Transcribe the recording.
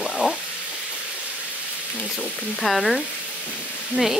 Well, nice open pattern. Nice.